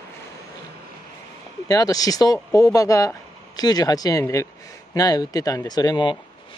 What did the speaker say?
で、あと、しそ、大葉が98円で苗売ってたんで、それも。